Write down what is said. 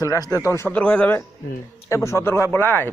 ছেলেটা আসতে তখন সতর্ক হয়ে যাবে। এরপর সতর্ক হয়ে বলে, "আয়,